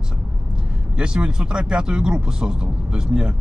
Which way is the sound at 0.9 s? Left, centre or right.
Centre.